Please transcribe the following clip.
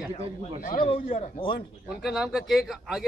मोहन, उनके नाम का केक आगे।